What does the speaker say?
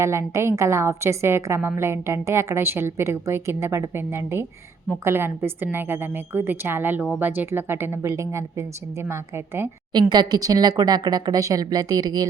అంటే ఇంకా అలా ఆఫ్ చేసే క్రమంలో ఏంటంటే అక్కడ షెల్ఫ్ ఇరిగిపోయి కింద పడిపోయిందండి. ముక్కలు కనిపిస్తున్నాయి కదా మీకు. ఇది చాలా లో బడ్జెట్లో కట్టిన బిల్డింగ్ అనిపించింది మాకైతే. ఇంకా కిచెన్లో కూడా అక్కడక్కడ షెల్ఫ్లు అయితే ఇరిగి.